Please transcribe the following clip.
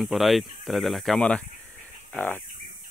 Por ahí, tras de la cámara.